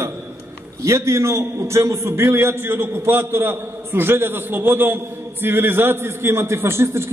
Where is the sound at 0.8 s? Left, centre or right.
Right.